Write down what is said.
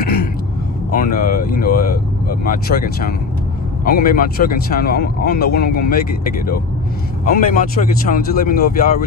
On my trucking channel. I'm gonna make my trucking channel. I don't know when I'm gonna make it though. I'm gonna make my trucking channel. Just let me know if y'all really.